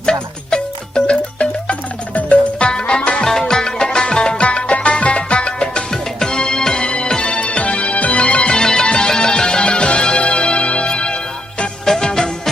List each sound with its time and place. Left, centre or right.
0.0 s music: left
1.0 s music: left
2.7 s music: left
3.2 s music: centre
4.4 s music: left
5.9 s music: left
7.2 s music: left
8.2 s music: left
8.6 s music: left
11.9 s music: centre